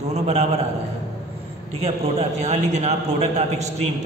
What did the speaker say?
दोनों बराबर आ रहा है, ठीक है। प्रोडक्ट यहाँ लिख देना आप, product of extreme.